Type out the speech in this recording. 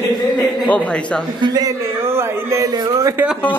ओ भाई साहब ले ले ओ भाई ले ले ओ।